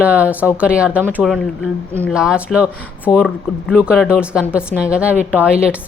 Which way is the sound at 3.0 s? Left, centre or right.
Centre.